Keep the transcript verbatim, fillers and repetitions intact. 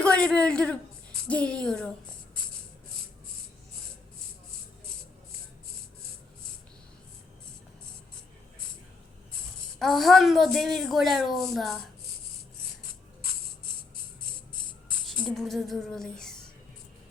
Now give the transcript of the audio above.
Golemi öldürüp geliyorum. Aha da demir golem oldu. Şimdi burada durmalıyız.